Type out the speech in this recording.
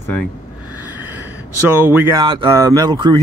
Thing. So we got Metal Crew.